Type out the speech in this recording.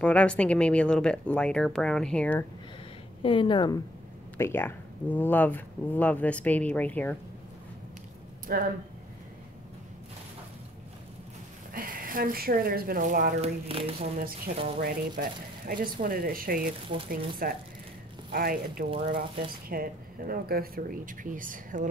But I was thinking maybe a little bit lighter brown hair. And, but yeah, love, love this baby right here. I'm sure there's been a lot of reviews on this kit already, but I just wanted to show you a couple things that I adore about this kit, and I'll go through each piece a little.